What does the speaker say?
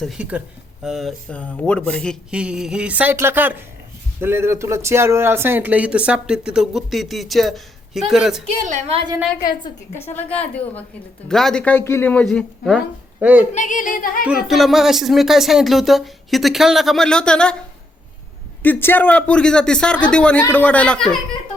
तर ही कर, ओढ बरं, ही ही ही ही साईडला काढ. दलिंद्र, तुला चार वेळा सांगितलं, इथं सापटीत तिथं गुत्ती ती ही करत. तुम्हीच केलंय, माझे नाही काय चुकी. कशाला गादी उभा केली तुम्ही? गादी काय केली माझी? हा? ए, कुठनं गेले इथं आहे का? तुला मगाशीच मी काय सांगितलं होतं? इथं खेळ नका म्हणलं होतं ना? ती चार वेळा पोरगी जाते, सारखं दिवाण इकडे वाढायला लागतो. काय?